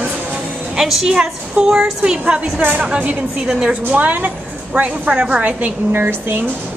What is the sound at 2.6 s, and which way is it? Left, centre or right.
Speech, right.